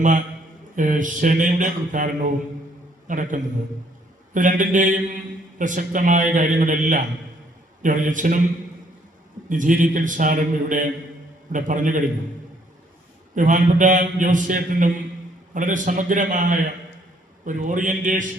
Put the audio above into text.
സേനയുടെ ഉദ്ഘാടനവും നടക്കുന്നത്. ഇത് രണ്ടിന്റെയും പ്രസക്തമായ കാര്യങ്ങളെല്ലാം ജോർജ് അച്ഛനും നിധീരിക്കൽ സാറും ഇവിടെ പറഞ്ഞു കഴിഞ്ഞു. ബഹുമാനപ്പെട്ട ജോസ് ചേട്ടനും വളരെ സമഗ്രമായ ഒരു ഓറിയന്റേഷൻ.